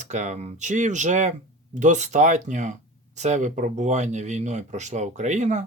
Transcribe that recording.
Чи вже достатньо це випробування війною пройшла Україна?